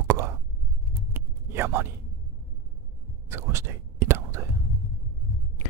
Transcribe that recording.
僕は山に過ごしていたので。